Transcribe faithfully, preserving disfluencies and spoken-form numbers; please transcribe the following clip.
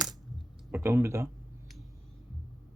Bakalım bir daha.